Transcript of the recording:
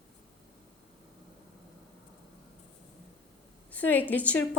Sürekli çırparak.